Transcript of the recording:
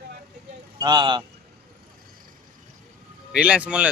હા, Reliance mall.